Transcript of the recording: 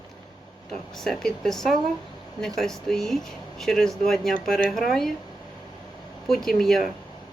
Так, все підписала, нехай стоїть, через 2 дня переграє. Потім я.